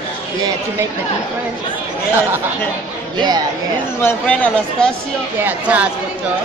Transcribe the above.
Yeah, to make the difference. Yes. Yeah. This is my friend Anastasio. Yeah, Charles.